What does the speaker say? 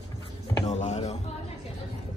No lie though.